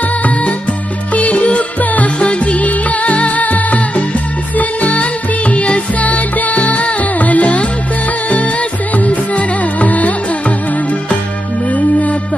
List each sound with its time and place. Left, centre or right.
1.1 s music: left
8.9 s music: left
11.7 s music: left